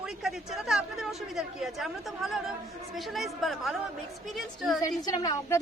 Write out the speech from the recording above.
পরীক্ষা দিচ্ছে, তাতে আপনাদের অসুবিধার কি আছে? আমরা তো ভালো স্পেশালাইজ, ভালো এক্সপিরিয়েন্সড। আমরা।